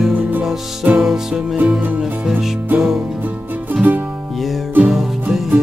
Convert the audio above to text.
Lost souls swimming in a fishbowl, year after year.